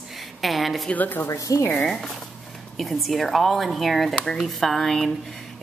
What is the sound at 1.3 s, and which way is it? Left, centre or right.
Speech, left.